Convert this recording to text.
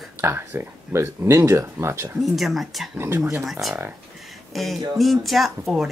Ah, I see. But it's ninja matcha. Ninja matcha. Ninja matcha. Ninja matcha. All right. Ninja ole.